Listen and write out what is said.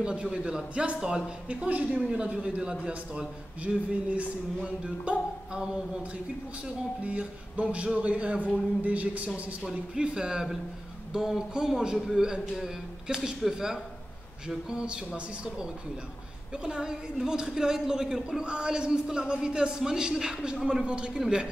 La durée de la diastole. Et quand je diminue la durée de la diastole, je vais laisser moins de temps à mon ventricule pour se remplir. Donc j'aurai un volume d'éjection systolique plus faible. Donc qu'est-ce que je peux faire? Je compte sur la systole auriculaire. يقول le ventricule عيط l'auricule, يقول له اه لازم نطلع la vitesse, مانيش نلحق باش نعمر le ventricule مليح.